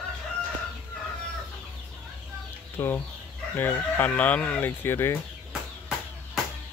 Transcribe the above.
Tuh, ini kanan, ini kiri.